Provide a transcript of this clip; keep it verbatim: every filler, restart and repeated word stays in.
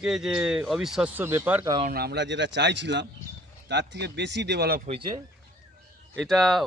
যে অবিশ্বাস্য ব্যাপার, কারণ আমরা যেটা চাইছিলাম তার থেকে বেশি ডেভেলপ হয়েছে এটা।